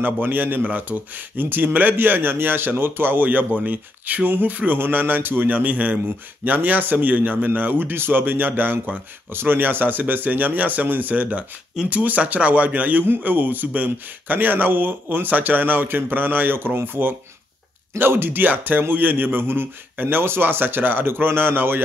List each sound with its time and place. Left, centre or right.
0.0 s a man's voice: right